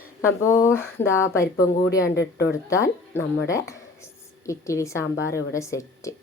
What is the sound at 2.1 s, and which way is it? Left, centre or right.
Speech, left.